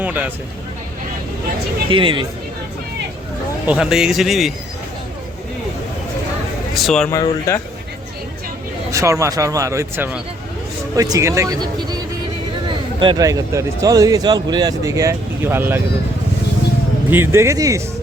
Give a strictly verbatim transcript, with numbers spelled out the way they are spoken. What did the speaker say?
মোটা আছে। কি নিবি ওখান থেকে? কিছু নিবি? সোয়ারমা রোলটা, শর্মা শর্মা রোহিত শর্মা, ওই চিকেনটা ট্রাই করতে পারিস। চল ওইদিকে চল, ঘুরে আসি, দেখে আয় কি কি ভালো লাগে তোর। ভিড় দেখেছিস?